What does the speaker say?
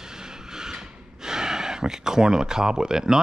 Make a corn on the cob with it. Not